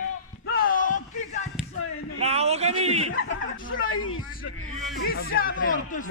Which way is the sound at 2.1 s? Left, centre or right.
Centre.